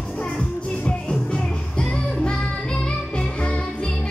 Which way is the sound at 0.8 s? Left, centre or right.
Centre.